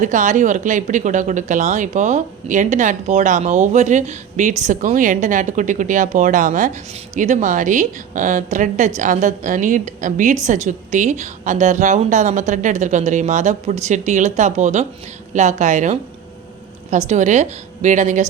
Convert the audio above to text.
அதுக்கு ஆரி ஒர்க்கில் இப்படி கூட கொடுக்கலாம். இப்போது எண்டு not போடாமல், ஒவ்வொரு பீட்ஸுக்கும் எண்டு நாட்டு குட்டி குட்டியாக போடாமல் இது மாதிரி த்ரெட்டை அந்த நீட் பீட்ஸை சுற்றி அந்த ரவுண்டாக நம்ம த்ரெட் எடுத்துருக்கோம் தெரியுமா, அதை பிடிச்சிட்டு இழுத்தா போதும், லாக் ஆயிரும். ஃபஸ்ட்டு ஒரு பீடை நீங்கள்.